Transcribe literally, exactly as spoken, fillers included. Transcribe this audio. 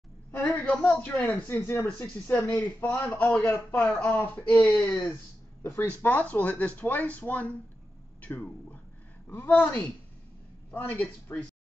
And here we go, multi-random C N C number sixty-seven eighty-five. All we gotta fire off is the free spots. We'll hit this twice. One, two. Vonnie. Vonnie gets a free